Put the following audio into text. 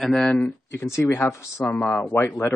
And then you can see we have some white lettering.